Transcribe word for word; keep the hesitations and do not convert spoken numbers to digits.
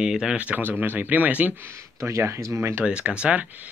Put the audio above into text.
También le festejamos el cumpleaños a mi prima y así. Entonces ya es momento de descansar.